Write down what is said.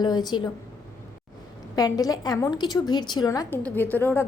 হয়েছিল। প্যান্ডেলে এমন কিছু ভিড় ছিল না, কিন্তু ভেতরে ওরা।